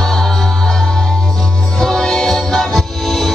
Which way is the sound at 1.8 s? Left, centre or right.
Centre.